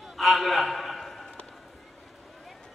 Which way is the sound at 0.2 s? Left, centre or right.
Centre.